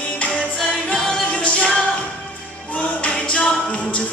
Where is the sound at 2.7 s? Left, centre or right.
Left.